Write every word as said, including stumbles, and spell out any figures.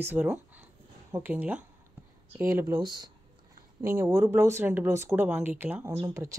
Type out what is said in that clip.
வரும். ஓகேங்களா? ஏழு ப்ளவுஸ். நீங்கள் ஒரு ப்ளவுஸ் ரெண்டு ப்ளவுஸ் கூட வாங்கிக்கலாம், ஒன்றும் பிரச்சனை.